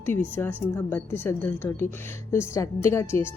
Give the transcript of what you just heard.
విశ్వాసంగా భక్తి శ్రద్ధలతోటి శ్రద్ధగా చేసిన.